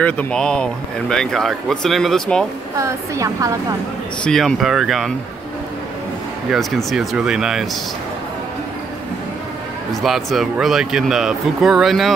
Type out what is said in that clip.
Here at the mall in Bangkok. What's the name of this mall? Siam Paragon. Siam Paragon. You guys can see it's really nice. There's lots of, we're like in the food court right now.